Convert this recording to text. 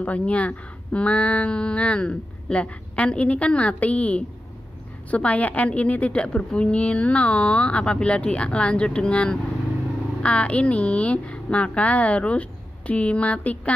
Contohnya mangan. Lah, N ini kan mati. Supaya N ini tidak berbunyi no apabila dilanjut dengan A ini, maka harus dimatikan.